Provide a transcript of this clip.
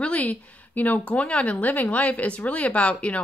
Really, going out and living life is really about,